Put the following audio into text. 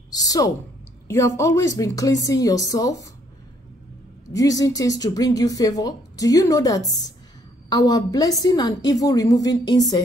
So, you have always been cleansing yourself, using things to bring you favor. Do you know that our blessing and evil removing incense